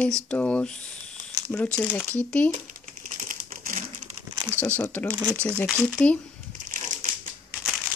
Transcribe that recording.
Estos broches de Kitty. Estos otros broches de Kitty.